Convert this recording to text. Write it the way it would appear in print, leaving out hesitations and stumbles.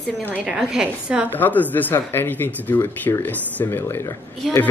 Simulator. Okay, so how does this have anything to do with Prius Simulator? Yeah. If